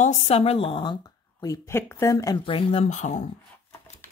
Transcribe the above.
All summer long, we pick them and bring them home.